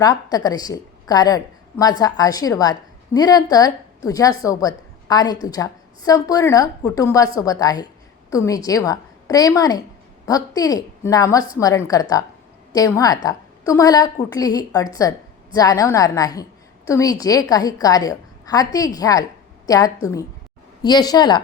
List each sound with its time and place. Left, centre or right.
0.0 s a woman's voice: centre